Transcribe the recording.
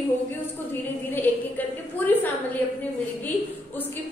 होगी, उसको धीरे धीरे एक एक करके पूरी फैमिली अपनी मिलगी उसकी।